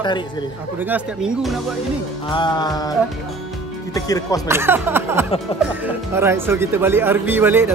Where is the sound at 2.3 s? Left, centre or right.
Centre.